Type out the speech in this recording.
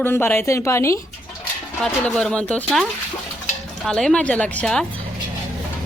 कुठून भरायचं आहे पाणी? पातेलं भर म्हणतोस ना, आलंय माझ्या लक्षात.